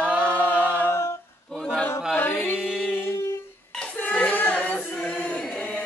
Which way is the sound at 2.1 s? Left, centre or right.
Left.